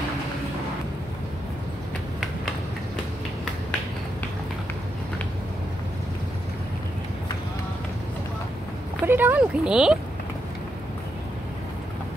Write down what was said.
Put it on, Queenie.